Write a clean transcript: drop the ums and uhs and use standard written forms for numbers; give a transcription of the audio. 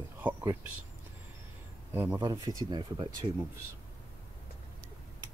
Hotgrips. I've had them fitted now for about 2 months.